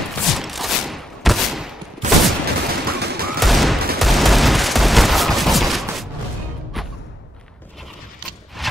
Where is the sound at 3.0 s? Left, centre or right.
Right.